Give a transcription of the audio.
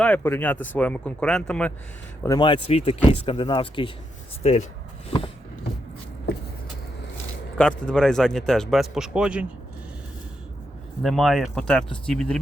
Порівняти зі своїми конкурентами, вони мають свій такий скандинавський стиль. Карти дверей задні теж без пошкоджень. Немає потертості від.